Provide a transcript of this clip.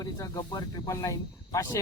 कंपनीचा गब्बर 999 500.